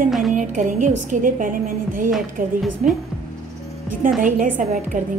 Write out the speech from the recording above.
Marinate करेंगे उसके लिए पहले मैंने दही ऐड कर दी, उसमें जितना दही ले सब ऐड कर देंगे।